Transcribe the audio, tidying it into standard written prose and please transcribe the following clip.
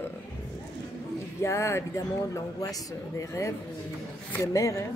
Il y a évidemment de l'angoisse des rêves, de mes rêves.